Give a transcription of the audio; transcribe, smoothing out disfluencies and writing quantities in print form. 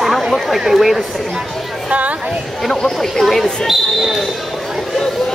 They don't look like they weigh the same. Huh? They don't look like they weigh the same.